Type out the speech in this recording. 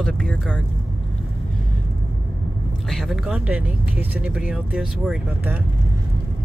A beer garden. I haven't gone to any, in case anybody out there is worried about that.